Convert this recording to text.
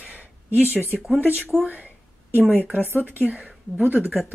Еще секундочку, и мои красотки будут готовы.